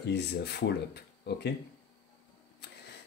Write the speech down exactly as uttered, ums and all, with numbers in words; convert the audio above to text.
is full up. Okay.